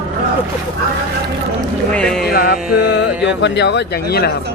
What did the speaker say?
นี่แหละครับ คืออยู่คนเดียวก็อย่างนี้แหละครับ